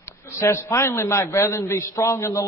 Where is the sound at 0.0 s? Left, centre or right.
Left.